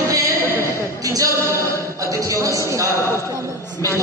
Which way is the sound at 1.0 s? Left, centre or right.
Right.